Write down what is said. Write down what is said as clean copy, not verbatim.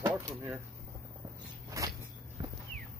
Far from here.